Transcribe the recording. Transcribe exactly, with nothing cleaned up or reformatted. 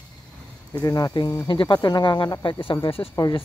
Pwede natin, hindi pa ito nanganganak kahit isang beses, four years.